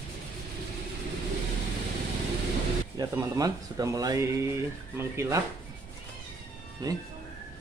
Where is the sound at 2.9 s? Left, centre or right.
Centre.